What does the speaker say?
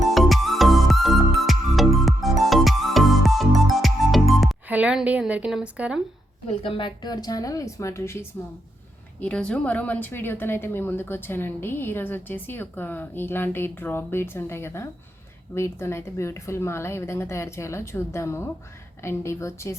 Hello అండి, అందరికీ నమస్కారం. Welcome back to our channel iSmart Rishi's mom. ఈరోజు మరో మంచి వీడియోతోనైతే మీ ముందుకు వచ్చానండి. ఈరోజు వచ్చేసి ఒక ఇలాంటి డ్రాప్ బీడ్స్ ఉంటాయి కదా, వీటితోనైతే బ్యూటిఫుల్ మాల ఏ విధంగా తయారు చేయాలో చూద్దాము. అండ్ ఇవి వచ్చేసి